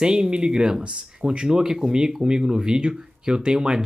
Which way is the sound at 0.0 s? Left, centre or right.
Right.